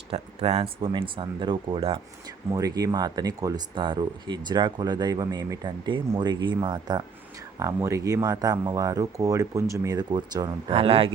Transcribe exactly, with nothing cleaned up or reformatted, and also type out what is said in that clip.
Trans womens అందరూ కూడా మురిగి మాతని కొలుస్తారు. హిజ్రా కులదైవం ఏమిటంటే మురిగి మాత. ఆ మురిగి మాత అమ్మవారు కోడిపుంజు మీద కూర్చొని ఉంటారు. అలాగే.